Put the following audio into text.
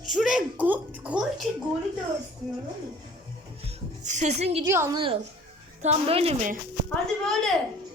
Şuraya koy ki golü de ölsünler oğlum. Sesin gidiyor Anıl. Tam böyle mi? Hadi böyle.